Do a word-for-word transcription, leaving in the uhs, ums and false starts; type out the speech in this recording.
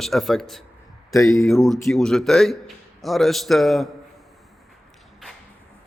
Efekt tej rurki użytej, a resztę.